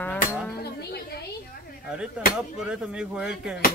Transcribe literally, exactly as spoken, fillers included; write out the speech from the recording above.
Ahorita no, por eso me dijo él que...